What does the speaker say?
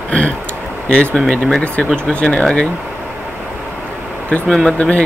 ये इसमें मैथमेटिक्स से कुछ क्वेश्चन आ गई। तो इसमें मतलब है।